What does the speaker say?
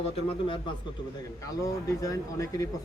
নগদের মাধ্যমে অ্যাডভান্স করতে হবে। দেখেন কালো ডিজাইন অনেকেরই পছন্দ।